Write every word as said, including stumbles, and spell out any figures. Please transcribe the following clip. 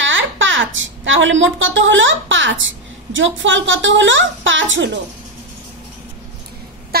চার, পাঁচ। তাহলে মোট কত হলো? পাঁচ। যোগফল কত হলো? পাঁচ হলো।